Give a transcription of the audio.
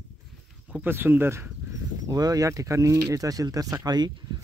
खूपच सुंदर. व या ठिकाणी यायचं असेल तर सकाळी.